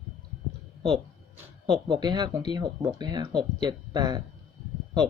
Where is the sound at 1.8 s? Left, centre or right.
Centre.